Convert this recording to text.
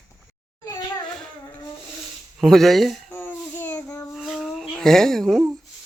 હું જોઈએ? હે, હું?